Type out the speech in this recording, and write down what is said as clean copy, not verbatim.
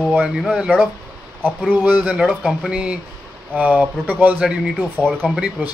And you know, a lot of approvals and a lot of company protocols that you need to follow, company procedures.